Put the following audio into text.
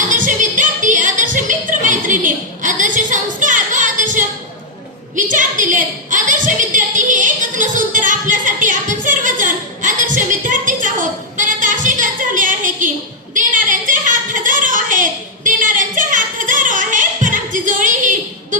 आदर्श विद्यार्थी, आदर्श मित्र मैत्रिणी, आदर्श संस्कार व आदर्श विचार दिलेत. आदर्श विद्यार्थी ही एकच नसून तर आपल्यासाठी आपण सर्वजण आदर्श विद्यार्थीच आहोत. पण आता अशी गत झाली आहे की देणाऱ्यांचे हात हजारो आहेत, देणाऱ्यांचे हात हजारो आहेत, पण आमची जोळी ही.